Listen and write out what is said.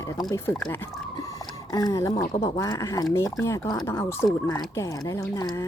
เดี๋ยวต้องไปฝึกแหละ แล้วหมอก็บอกว่าอาหารเม็ดเนี่ยก็ต้องเอาสูตรหมาแก่ได้แล้วนะ